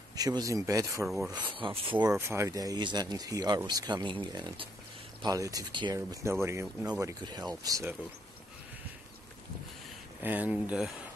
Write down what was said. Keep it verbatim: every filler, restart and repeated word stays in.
She was in bed for four or five days, and E R was coming and palliative care, but nobody nobody could help. So, and uh,